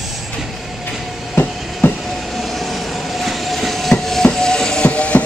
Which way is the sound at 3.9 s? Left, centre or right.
Centre.